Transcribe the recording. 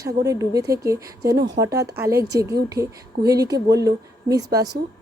সাগরে ডুবে থেকে যেন হঠাৎ আলেক জেগে উঠে কুহেলিকে বলল, মিস বাসু।